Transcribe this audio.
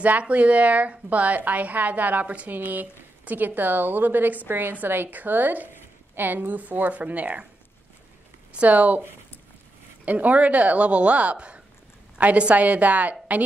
Exactly there, but I had that opportunity to get the little bit of experience that I could and move forward from there. So in order to level up, I decided that I